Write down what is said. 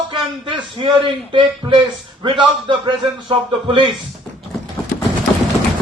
Can this hearing take place without the presence of the police?